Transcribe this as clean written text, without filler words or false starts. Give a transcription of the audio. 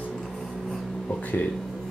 Okay.